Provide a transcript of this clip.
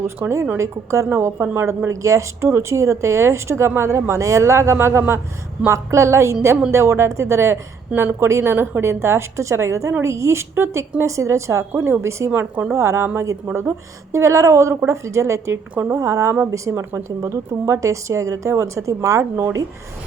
ಕೂಗಿಸ್ಕೊಂಡು ನೋಡಿ, ಕುಕ್ಕರ್ನ ಓಪನ್ ಮಾಡಿದ್ಮೇಲೆ ಎಷ್ಟು ರುಚಿ ಇರುತ್ತೆ, ಎಷ್ಟು ಘಮ ಅಂದರೆ ಮನೆಯೆಲ್ಲ ಘಮ ಘಮ. ಮಕ್ಕಳೆಲ್ಲ ಹಿಂದೆ ಮುಂದೆ ಓಡಾಡ್ತಿದ್ದಾರೆ, ನನಗೆ ಕೊಡಿ ನನಗೆ ಕೊಡಿ ಅಂತ, ಅಷ್ಟು ಚೆನ್ನಾಗಿರುತ್ತೆ. ನೋಡಿ, ಇಷ್ಟು ತಿಕ್ನೆಸ್ ಇದ್ದರೆ ಸಾಕು, ನೀವು ಬಿಸಿ ಮಾಡಿಕೊಂಡು ಆರಾಮಾಗಿ ಇದು ಮಾಡೋದು. ನೀವೆಲ್ಲಾರ ಹೋದರೂ ಕೂಡ ಫ್ರಿಜ್ಜಲ್ಲಿ ಎತ್ತಿಟ್ಕೊಂಡು ಆರಾಮಾಗಿ ಬಿಸಿ ಮಾಡ್ಕೊಂಡು ತಿನ್ಬೋದು. ತುಂಬ ಟೇಸ್ಟಿಯಾಗಿರುತ್ತೆ. ಒಂದು ಸತಿ ಮಾಡಿ ನೋಡಿ.